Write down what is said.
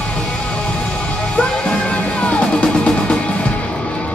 Thank you very much.